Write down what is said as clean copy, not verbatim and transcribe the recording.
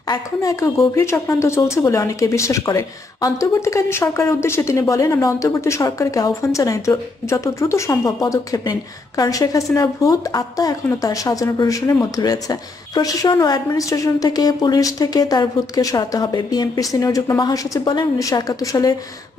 এখনও এক গভীর চক্রান্ত চলছে বলে অনেকে বিশ্বাস করে। অন্তর্বর্তীকালীন সরকারের উদ্দেশ্যে তিনি বলেন, আমরা অন্তর্বর্তী সরকারকে আহ্বান জানাই যত দ্রুত সম্ভব পদক্ষেপ নিন, কারণ শেখ হাসিনার ভূত আত্মা এখনও তার সাজানো প্রশাসনের মধ্যে রয়েছে। প্রশাসন ও অ্যাডমিনিস্ট্রেশন থেকে, পুলিশ থেকে তার ভূতকে সরাতে হবে। বিএনপির সিনিয়র যুগ্ম মহাসচিব বলেন, 1971 সালে